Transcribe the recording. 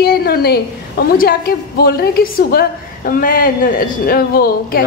इन्होंने, और मुझे आके बोल रहे कि सुबह मैं वो क्या।